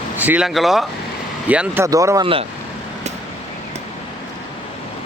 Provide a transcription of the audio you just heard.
శ్రీలంకలో ఎంత దూరం అన్నా.